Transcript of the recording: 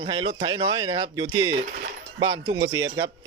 ให้รถไถน้อยนะครับ อยู่ที่ บ้านทุ่งเกษตรครับ